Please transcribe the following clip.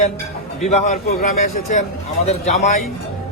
বিবাহের প্রোগ্রামে এসেছেন আমাদের জামাই।